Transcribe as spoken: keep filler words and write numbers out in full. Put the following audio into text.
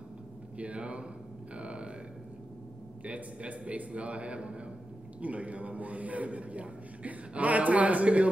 You know, uh, that's that's basically all I have on that one. You know you got a lot more than that. Look at y'all. Uh, Monetizing your